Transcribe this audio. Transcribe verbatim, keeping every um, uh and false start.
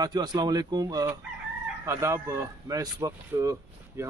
साथियों, अस्सलाम वालेकुम, आदाब। मैं इस वक्त यहाँ।